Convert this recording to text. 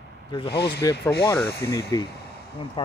There's a hose bib for water if you need be. One part.